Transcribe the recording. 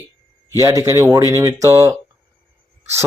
या ठिकाणी होळीनिमित्त.